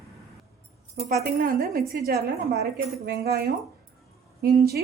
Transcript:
இப்போ பார்த்திங்கன்னா வந்து மிக்சி ஜாரில் நம்ம அரைக்கிறதுக்கு வெங்காயம், இஞ்சி,